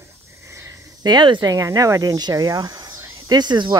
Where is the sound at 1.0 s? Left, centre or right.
Right.